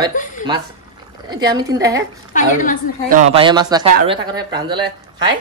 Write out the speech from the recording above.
মাছ এতিয়া আমি তিনিটাহে। পাহিয়ে মাছ নাখায়। আৰু এটা কথা, প্ৰাঞ্জলে খায়।